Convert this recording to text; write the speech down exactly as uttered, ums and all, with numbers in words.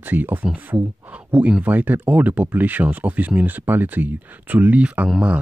Of Mfou, who invited all the populations of his municipality to live en masse.